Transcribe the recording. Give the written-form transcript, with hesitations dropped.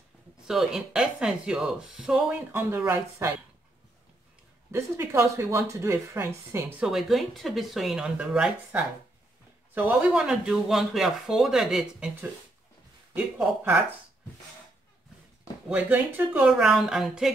So in essence, you're sewing on the right side. This is because we want to do a French seam. So we're going to be sewing on the right side. So what we want to do once we have folded it into equal parts, we're going to go around and take